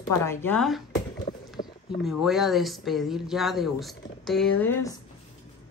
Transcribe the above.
Para allá. Y me voy a despedir ya de ustedes.